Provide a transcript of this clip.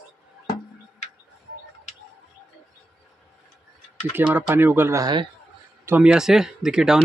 देखिए हमारा पानी उबल रहा है। तो हम यहाँ से देखिए डाउन।